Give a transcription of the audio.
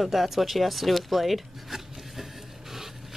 That's what she has to do with Blade.